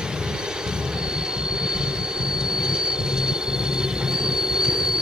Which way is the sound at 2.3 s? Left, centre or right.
Centre.